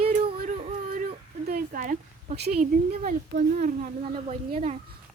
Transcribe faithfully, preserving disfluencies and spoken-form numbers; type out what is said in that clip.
ഒരു ഒരു ഒരു ഇതായിക്കാരം. പക്ഷേ ഇതിന്റെ വലുപ്പം എന്ന് പറഞ്ഞാൽ നല്ല വലിയതാണ്.